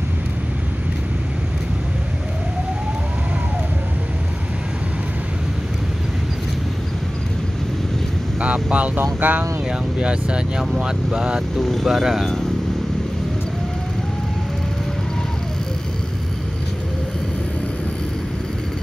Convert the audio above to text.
Kapal tongkang yang biasanya muat batu bara.